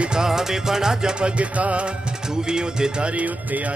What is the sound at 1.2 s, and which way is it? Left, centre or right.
Music, right.